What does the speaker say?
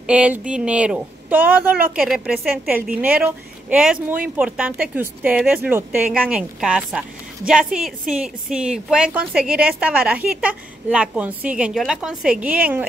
El dinero. Todo lo que represente el dinero es muy importante que ustedes lo tengan en casa. Ya si pueden conseguir esta barajita, la consiguen. Yo la conseguí en